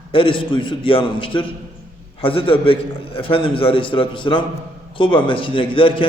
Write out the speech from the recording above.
Eris kuyusu diye anılmıştır. Hazreti Ebubekir Efendimiz Aleyhisselatü Vesselam Kuba Mescidine giderken.